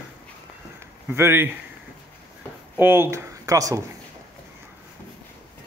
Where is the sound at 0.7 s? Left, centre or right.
Centre.